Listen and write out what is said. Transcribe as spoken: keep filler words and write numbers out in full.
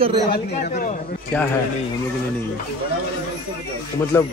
क्या है? नहीं, हम लोग के लिए नहीं है। तो मतलब।